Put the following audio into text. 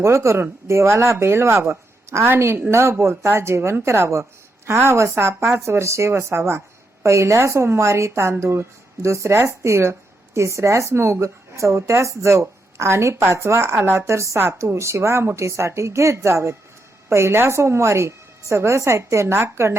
आंघोळ करून देवाला बेल व्हावं आणि न बोलता जेवण करावं. हा वसा 5 वर्षे वसावा. पहिल्या सोमवारी तांदूळ, दुसऱ्यास तीळ, तिसऱ्यास मूग, चौथ्यास जव आणि पाचवा आला तर सातू शिवामुठीसाठी घेत जावेत. पहिल्या सोमवारी सगळं साहित्य नाक करण्या.